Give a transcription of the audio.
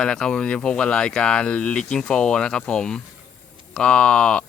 นะครับวันนี้พบกับรายการ Leaking 4 นะครับผม ก็